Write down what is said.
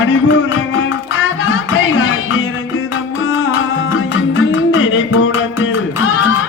அடிபூரகம் இறங்குதம்மா எந்த நினைப்போடத்தில்.